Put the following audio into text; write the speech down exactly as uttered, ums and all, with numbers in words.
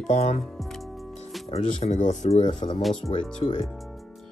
Bomb. And we're just gonna go through it for the most, wait, two eight.